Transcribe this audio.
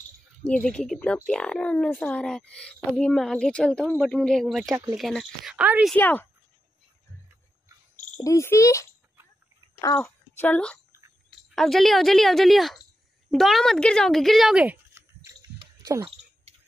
ये देखिए कितना प्यारा नज़ारा है। अभी मैं आगे चलता हूँ, बट मुझे एक बच्चा को लेके आना। आओ ऋषि, आओ ऋषि आओ, चलो अब जल्दी आओ, जल्दी आओ, जल्दी आओ, दौड़ो मत, गिर जाओगे, गिर जाओगे। चलो।